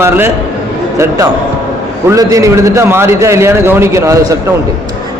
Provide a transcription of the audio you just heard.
மாறல சட்டம். புள்ளத்தீனி விழுந்துட்டா மாறிட்டா இல்லையான்னு கவனிக்கணும், அது சட்டம் உண்டு.